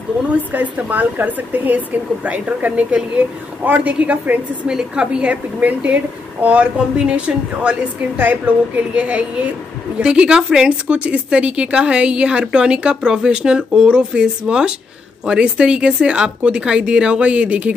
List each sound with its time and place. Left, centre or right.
0.2 s speech: right
4.6 s speech: centre
8.2 s speech: right